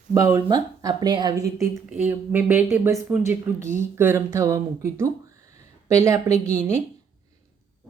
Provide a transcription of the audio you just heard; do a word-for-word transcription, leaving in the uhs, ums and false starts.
બાઉલમાં આપણે આવી રીતે મેં બે ટેબલ સ્પૂન જેટલું ઘી ગરમ થવા મૂક્યું હતું. પહેલાં આપણે ઘીને.